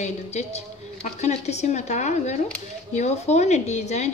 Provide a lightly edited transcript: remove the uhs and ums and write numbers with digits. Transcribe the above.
Bareeduuf jecha akkanatti simataa, garuu yoo foon design.